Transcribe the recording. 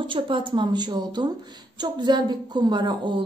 Çöpe atmamış oldum. Çok güzel bir kumbara oldu.